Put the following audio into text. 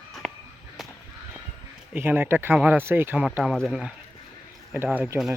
এখানে একটা খামার আছে, এই খামারটা আমাদের না, এটা আরেকজনের।